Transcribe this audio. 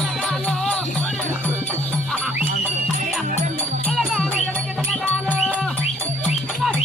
நல்ல காலம், எனக்கு நல்ல காலம்.